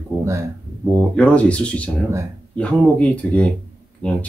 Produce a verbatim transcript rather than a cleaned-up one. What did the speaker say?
있고 네. 뭐 여러 가지 있을 수 있잖아요. 네. 이 항목이 되게 그냥.